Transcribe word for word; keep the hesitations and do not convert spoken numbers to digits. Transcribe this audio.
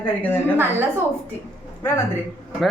കഴിക്കുന്നത്. നല്ല സോഫ്റ്റ്. വേണം ഇത്തിരി.